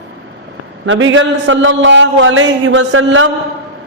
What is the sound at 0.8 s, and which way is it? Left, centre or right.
A man's voice, right.